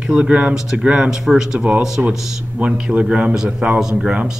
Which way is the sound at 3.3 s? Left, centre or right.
Centre.